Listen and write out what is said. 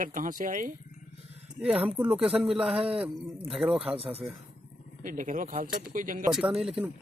Sir कहाँ से आए? ये हमको लोकेशन मिला है ढकेरवा खालसा से। ढकेरवा खालसा तो कोई जंगल पता नहीं, लेकिन।